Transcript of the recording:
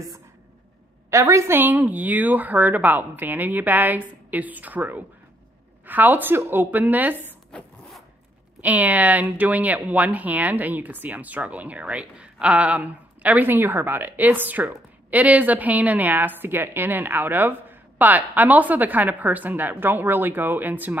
Everything you heard about vanity bags is true. How to open this and doing it one hand, and you can see I'm struggling here, right? Everything you heard about it is true. It is a pain in the ass to get in and out of, but I'm also the kind of person that don't really go into my